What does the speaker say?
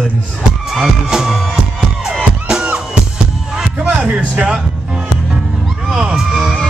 Ladies. I'm just saying. Come out here, Scott. Come on.